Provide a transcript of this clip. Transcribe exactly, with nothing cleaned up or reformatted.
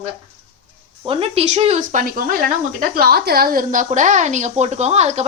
ஒன்று tissue use பண்ணிக்கோங்க, இல்லைன்னா உங்ககிட்ட கிளாத் ஏதாவது இருந்தால் கூட நீங்கள் போட்டுக்கோங்க. அதுக்கப்புறம்.